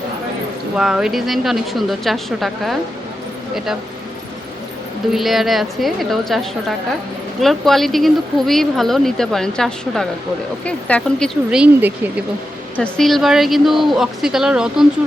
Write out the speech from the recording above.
Wow, এই ডিজাইনটা অনেক সুন্দর, 400 টাকা। এটা দুই লেয়ারে আছে, এটাও 400 টাকা। এগুলোর কোয়ালিটি কিন্তু খুবই ভালো, নিতে পারেন 400 টাকা করে। ওকে, তো এখন কিছু রিং দেখিয়ে দিব। আচ্ছা, সিলভারের কিন্তু অক্সি কালার রতনচূড়।